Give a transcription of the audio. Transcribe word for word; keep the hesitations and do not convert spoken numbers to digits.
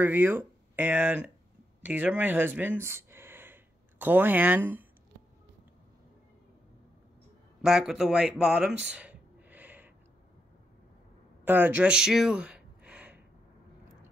Review, and these are my husband's Cole Haan, black with the white bottoms, uh, dress shoe.